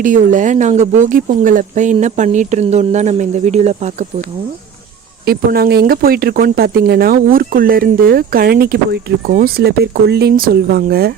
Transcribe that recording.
வீடியோவில் நாங்கள் போகி பொங்கல் அப்போ என்ன பண்ணிட்டு இருந்தோம்னு தான் நம்ம இந்த வீடியோவில் பார்க்க போகிறோம். இப்போ நாங்கள் எங்கே போயிட்டுருக்கோம்னு பார்த்தீங்கன்னா, ஊருக்குள்ளேருந்து கழனிக்கு போயிட்டுருக்கோம். சில பேர் கொல்லின்னு சொல்லுவாங்க.